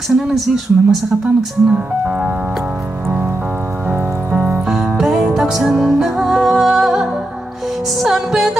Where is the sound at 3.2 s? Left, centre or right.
Right.